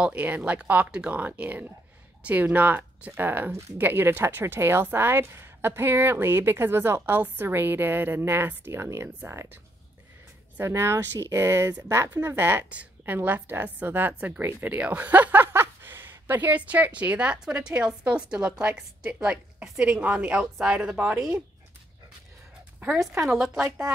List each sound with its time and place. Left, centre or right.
0.0 s speech: centre; by 9.5 s right
10.6 s speech: right; by 18.9 s centre
19.0 s speech: right
19.3 s speech: centre
23.2 s a woman's voice: centre